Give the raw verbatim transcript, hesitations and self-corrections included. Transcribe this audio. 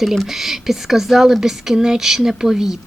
Підсказали безкінечне повітря.